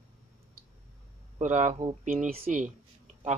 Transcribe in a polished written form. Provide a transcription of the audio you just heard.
Perahu Pinisi.